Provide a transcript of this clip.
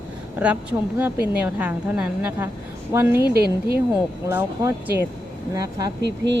รับชมเพื่อเป็นแนวทางเท่านั้นนะคะ วันนี้เด่นที่ 6 แล้วก็ 7 นะคะพี่ๆ